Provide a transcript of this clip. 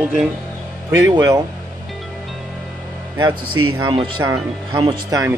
Holding pretty well. We have to see how much time.